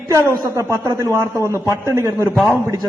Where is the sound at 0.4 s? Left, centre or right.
Right.